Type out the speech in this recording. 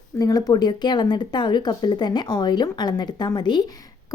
നിങ്ങൾ പൊടിയൊക്കെ അളന്നെടുത്ത ആ ഒരു കപ്പിൽ തന്നെ ഓയിലും അളന്നെടുത്താൽ മതി.